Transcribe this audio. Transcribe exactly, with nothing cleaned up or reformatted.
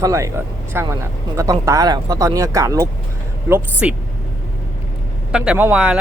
ท่าไหร่ก็ช่างมันอะมันก็ต้องตาแหละเพราะตอนนี้อากาศลบ ลบสิบ ตั้งแต่เมื่อวานแล้ว